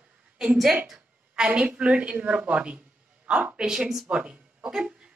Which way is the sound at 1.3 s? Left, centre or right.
Centre.